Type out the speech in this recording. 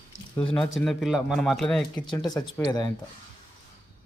చూసినా చిన్న పిల్ల, మనం అట్లనే ఎక్కించుంటే చచ్చిపోయేది ఆయనతో.